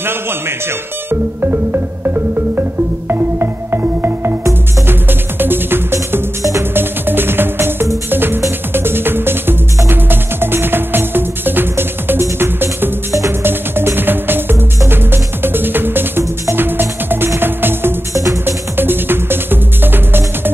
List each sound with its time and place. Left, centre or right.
0.0 s speech: right
1.4 s music: right
18.1 s music: right
18.4 s music: right